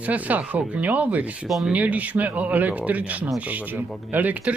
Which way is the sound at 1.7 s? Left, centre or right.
Right.